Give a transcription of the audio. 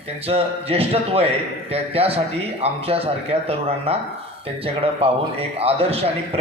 त्यांचं ज्येष्ठत्व आहे, त्यासाठी आमच्यासारख्या तरुणांना त्यांच्याकडं पाहून एक आदर्श आणि.